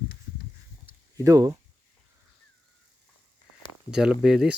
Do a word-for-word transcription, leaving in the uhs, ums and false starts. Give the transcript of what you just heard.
ಇದು ಜಲಭೇದಿ.